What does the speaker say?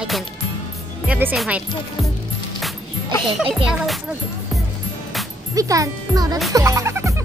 I can't. We have the same height. I can't. I can't. We can't. No, that's We can.